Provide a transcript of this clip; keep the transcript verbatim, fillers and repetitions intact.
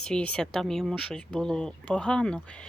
Свівся, там йому щось було погано.